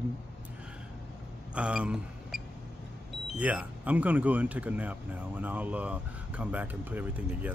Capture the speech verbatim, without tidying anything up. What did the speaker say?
Um, yeah, I'm gonna go and take a nap now, and I'll uh, come back and put everything together.